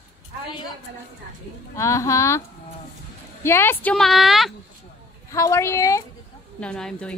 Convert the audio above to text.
Aha. Yes, Juma. How are you? No, I'm doing.